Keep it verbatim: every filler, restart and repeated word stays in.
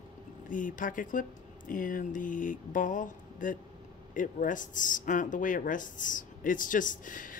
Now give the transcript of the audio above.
The pocket clip and the ball that it rests, uh, the way it rests, it's just,